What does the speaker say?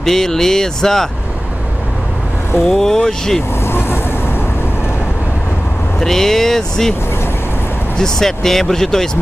Beleza! Hoje, 13 de setembro de